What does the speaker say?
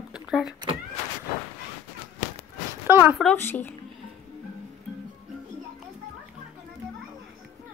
Capturar. Toma, Froxy.